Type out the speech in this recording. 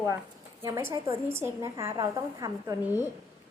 ยังไม่ใช่ตัวที่เช็คนะคะ เราต้องทำตัวนี้